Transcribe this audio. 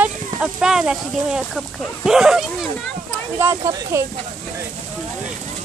A friend that she gave me a cupcake. We got a cupcake.